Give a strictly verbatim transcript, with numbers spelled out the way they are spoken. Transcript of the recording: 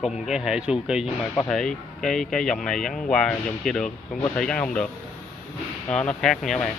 Cùng cái hệ Suzuki nhưng mà có thể cái cái dòng này gắn qua dòng kia được, cũng có thể gắn không được. Đó, nó khác nha các bạn.